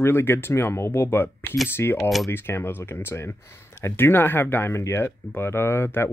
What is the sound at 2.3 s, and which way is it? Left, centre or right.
Speech, left.